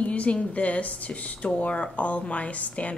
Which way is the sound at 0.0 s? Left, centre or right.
Left.